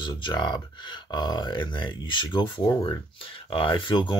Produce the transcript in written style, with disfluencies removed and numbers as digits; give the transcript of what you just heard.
A job, and that you should go forward. I feel going.